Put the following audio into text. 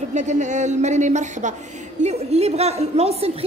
البنات ديال الماريني مرحبا. اللي بغى l'ancien.